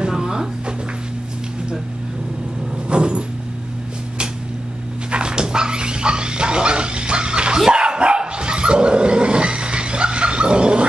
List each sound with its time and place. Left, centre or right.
0.1 s music: centre
2.9 s vehicle: right
5.1 s dog: right